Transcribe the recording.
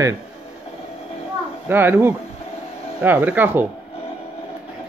Daar in de hoek. Daar, bij de kachel.